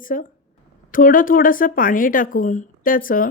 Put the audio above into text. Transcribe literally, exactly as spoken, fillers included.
थोडं थोडंसं पाणी टाकून त्याचं.